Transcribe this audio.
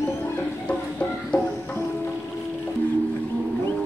(no speech)